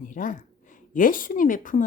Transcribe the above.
아니라 예수님의 품.